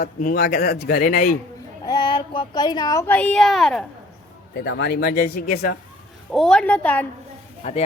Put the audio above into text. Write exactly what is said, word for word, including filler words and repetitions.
હું આ કદાચ ઘરે નહીં. યાર, કોક કરીને આવો કઈ યાર. તે તમારી ઇમરજન્સી કે છે? ઓવર ન તાન. હા તે.